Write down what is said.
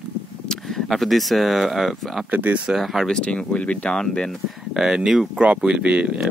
After this harvesting will be done, then a new crop will be